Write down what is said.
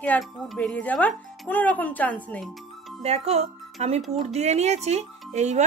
আর পুর বেরিয়ে যাওয়ার কোনো রকম চান্স নেই। দেখো আমি পুর দিয়ে নিয়েছি। এইবার।